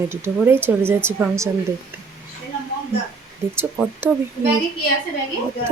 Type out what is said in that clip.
টোটো করেই চলে যাচ্ছি ফাংশন দেখতে। দেখছো কত ভিড়, কত।